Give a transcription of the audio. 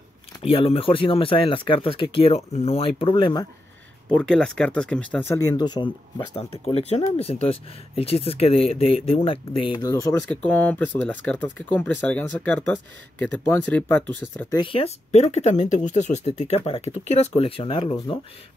Y a lo mejor si no me salen las cartas que quiero, no hay problema, porque las cartas que me están saliendo son bastante coleccionables. Entonces, el chiste es que de los sobres que compres o de las cartas que compres, salgan esas cartas que te puedan servir para tus estrategias, pero que también te guste su estética para que tú quieras coleccionarlos, ¿no?